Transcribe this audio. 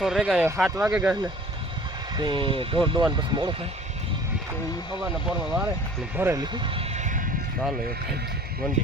રેગા 7 વાગે ગયા ને તે ઢોર દોવાનું પછી મોડું થાય, તો એ સવારના પોરમાં મારે ને ભરેલી. ચાલો, એ ખાઈ. વંડી.